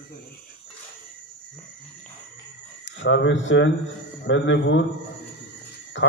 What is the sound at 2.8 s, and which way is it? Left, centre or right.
Speech, left.